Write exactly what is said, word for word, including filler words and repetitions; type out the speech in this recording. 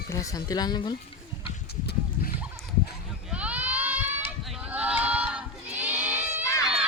પેલા શાંતિલાલને બોલો.